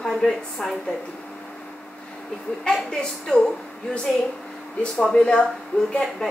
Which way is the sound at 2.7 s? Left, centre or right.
Centre.